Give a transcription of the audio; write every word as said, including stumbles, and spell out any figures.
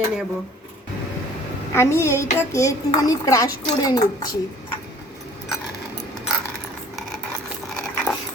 নেব। আমি এইটাকে একটুখানি ক্রাশ করে নিচ্ছি।